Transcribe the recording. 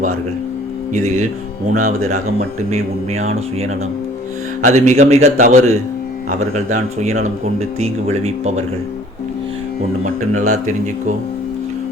வாழ்வார்கள். இதில் மூணாவது ரகம் மட்டுமே உண்மையான சுயநலம். அது மிக மிக தவறு. அவர்கள்தான் சுயநலம் கொண்டு தீங்கு விளைவிப்பவர்கள். ஒன்று மட்டும் நல்லா தெரிஞ்சுக்கோ.